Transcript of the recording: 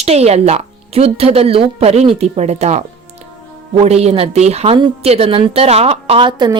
ಅಷ್ಟೇ ಅಲ್ಲ, ಯುದ್ಧದಲ್ಲೂ ಪರಿಣಿತಿ ಪಡೆದ. ಒಡೆಯನ ದೇಹಾಂತ್ಯದ ನಂತರ ಆತನೇ.